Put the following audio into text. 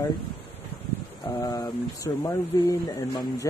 Sir Marvin and Ma'am.